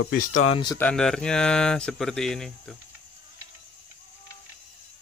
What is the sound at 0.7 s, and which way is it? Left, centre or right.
Speech, centre.